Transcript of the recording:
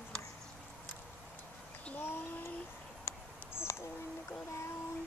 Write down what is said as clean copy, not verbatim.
Come on. Let the wind go down.